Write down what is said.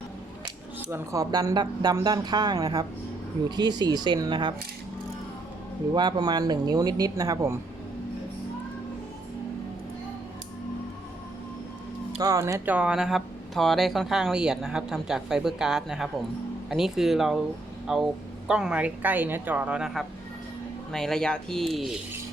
ส่วนขอบดำด้านข้างนะครับ อยู่ที่ 4 เซนนะครับ หรือว่าประมาณ 1 นิ้วนิดๆนะครับผม ก็เนื้อจอนะครับ ทอได้ค่อนข้างละเอียดนะครับทำจากไฟเบอร์กลาสนะครับผม อันนี้คือเราเอากล้องมาใกล้ๆเนื้อจอแล้วนะครับ ในระยะที่